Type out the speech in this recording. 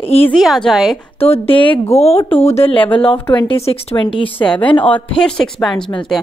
Easy आ जाए तो they go to the level of 26, 27 और फिर 6 बैंड्स मिलते हैं।